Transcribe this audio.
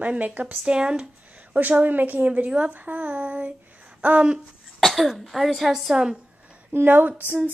My makeup stand, which I'll be making a video of. Hi. I just have some notes and